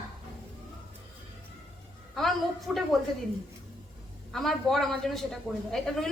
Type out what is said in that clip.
আমার মুখ ফুটে বলতে দিন, আমার বর আমার জন্য সেটা করে দেয়। এটা রইল।